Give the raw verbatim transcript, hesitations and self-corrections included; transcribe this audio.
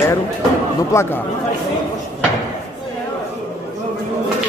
No placar.